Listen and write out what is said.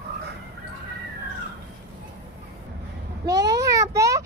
मेरे यहाँ पे।